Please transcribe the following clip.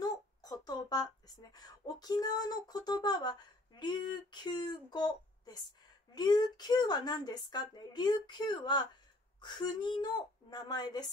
の言葉ですね。沖縄の言葉は琉球語です。琉球は何ですかね。琉球は国の名前です。